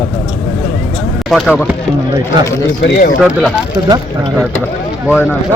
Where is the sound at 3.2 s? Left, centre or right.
Centre.